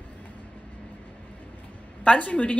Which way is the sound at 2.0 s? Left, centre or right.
Left.